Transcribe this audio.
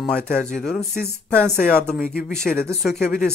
Tercih ediyorum. Siz pense yardımı gibi bir şeyle de sökebilirsiniz.